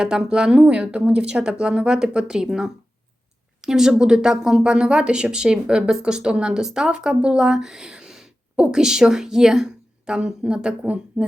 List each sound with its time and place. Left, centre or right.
0.0 s speech: centre